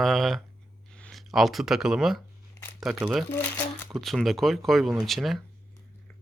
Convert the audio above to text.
Altı takılı mı? Takılı. Burada. Kutusunu da koy. Koy bunun içine.